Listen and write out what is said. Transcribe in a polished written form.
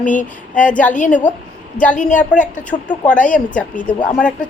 আমি জ্বালিয়ে নেব। জ্বালিয়ে নেওয়ার পরে একটা ছোট্ট কড়াই আমি চাপিয়ে দেবো। আমার একটা।